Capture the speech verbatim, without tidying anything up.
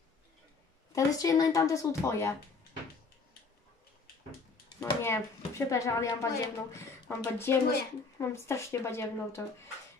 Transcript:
Teraz jeszcze jedno i tamte są twoje. No nie, przepraszam, ale ja mam badziewną. Mam badziewną, Moje. Mam strasznie badziewną to.